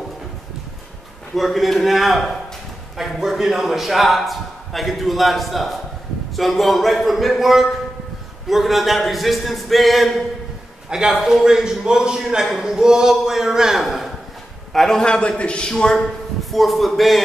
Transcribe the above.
Working in and out. I can work in on my shots. I can do a lot of stuff. So I'm going right from mitt work, working on that resistance band. I got full range of motion. I can move all the way around. I don't have like this short 4-foot band.